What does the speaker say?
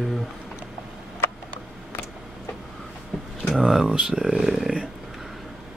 So I will say.